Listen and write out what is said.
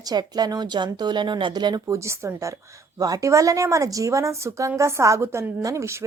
చెట్లను, జంతువులను, నదులను పూజిస్తుంటారు. వాటి వల్లనే మన జీవనం సుఖంగా సాగుతుందని.